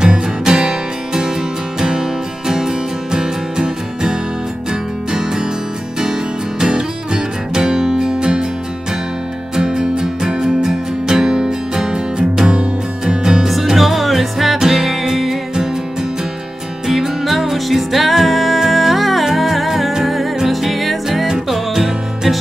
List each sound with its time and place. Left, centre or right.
0.0 s music: right
6.6 s music: centre
9.6 s music: centre
13.5 s music: centre
16.8 s music: centre